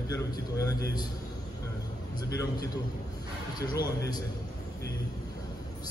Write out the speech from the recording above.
Первый титул, я надеюсь, заберем титул в тяжелом весе и.